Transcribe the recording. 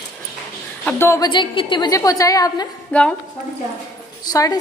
अब 2 बजे, कितने बजे पहुंचा है आपने गांव? 4:30।